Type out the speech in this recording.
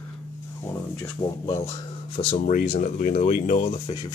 One of them just went well for some reason at the beginning of the week. No other fish have